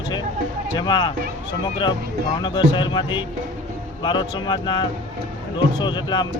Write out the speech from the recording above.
છે, જેમાં સમગ્ર ભાવનગર શહેરમાંથી બારોટ સમાજના 150 જેટલા.